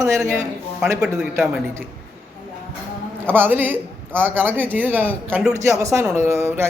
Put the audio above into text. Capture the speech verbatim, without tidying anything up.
നേരം ഞാൻ പണിപ്പെട്ടത് കിട്ടാൻ വേണ്ടിയിട്ട്. അപ്പോൾ അതിൽ ആ കണക്ക് ചെയ്ത് ക- കണ്ടുപിടിച്ച് അവസാനമാണ് ഒരു.